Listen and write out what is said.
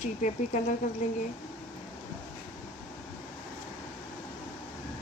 Tree पे भी colour कर लेंगे।